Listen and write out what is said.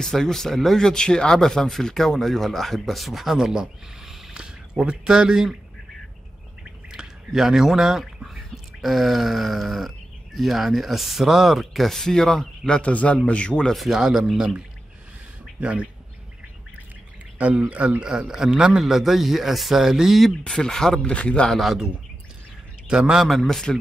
سيسأل. لا يوجد شيء عبثا في الكون أيها الأحبة، سبحان الله. وبالتالي يعني هنا يعني أسرار كثيرة لا تزال مجهولة في عالم النمل. يعني النمل لديه أساليب في الحرب لخداع العدو، تماما مثل.